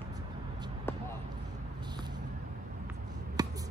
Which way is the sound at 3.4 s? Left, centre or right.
Centre.